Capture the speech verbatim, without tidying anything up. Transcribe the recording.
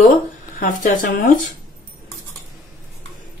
Half চা চামচ।